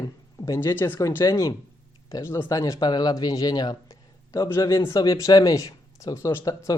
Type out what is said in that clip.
Będziecie skończeni. Też dostaniesz parę lat więzienia. Dobrze więc sobie przemyśl, co